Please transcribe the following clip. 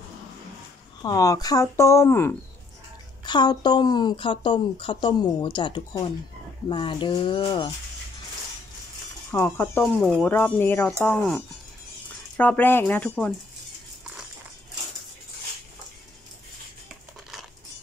ห่อข้าวต้ม ข้าวต้มข้าวต้มข้าวต้มหมูจ้ะทุกคนมาเด้อ ห่อข้าวต้มหมูรอบนี้เราต้อง รอบแรกนะทุกคน